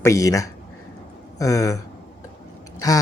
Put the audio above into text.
ปีนะ เออ ถ้า